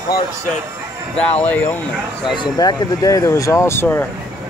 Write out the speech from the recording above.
Park said valet only. So back in the day, there was also